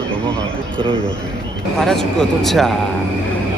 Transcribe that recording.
넘어가고 그러려고. 하라주쿠 도착.